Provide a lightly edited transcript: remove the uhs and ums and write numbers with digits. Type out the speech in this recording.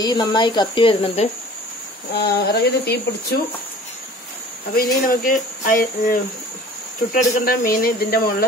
തീ നന്നായി കത്തി വരുന്നുണ്ട്. വിറകിന് തീ പിടിച്ചു. അപ്പൊ ഇനി നമുക്ക് ചുട്ടെടുക്കേണ്ട മീൻ ഇതിന്റെ മുകളിൽ.